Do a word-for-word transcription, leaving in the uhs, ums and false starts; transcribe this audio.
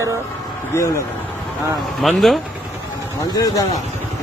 ఇదేం లేదు. మందు? మంచిది.